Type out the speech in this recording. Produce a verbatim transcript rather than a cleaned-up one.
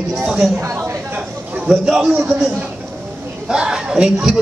Get the fuck out of here. We're like, no, we wanna come in. And he, he